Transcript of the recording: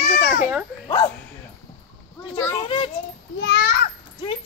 With our hair. Oh! Did you hit it? Yeah. Did